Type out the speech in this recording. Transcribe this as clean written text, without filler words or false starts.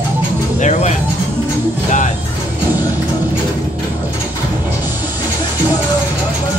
There it went. Died.